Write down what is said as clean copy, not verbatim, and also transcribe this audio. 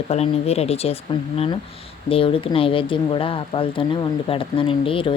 దీపాలు అనేవి రెడీ చేసుకుంటున్నాను. దేవుడికి నైవేద్యం కూడా ఆపాలతోనే వండి పెడుతున్నానండి ఈరోజు.